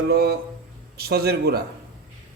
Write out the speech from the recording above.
হলো সজের গুঁড়া।